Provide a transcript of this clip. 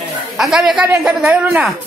Angkami, angkami, angkami, kayu na.